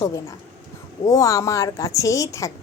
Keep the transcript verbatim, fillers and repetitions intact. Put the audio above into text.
হবে না, ও আমার কাছেই থাকবে।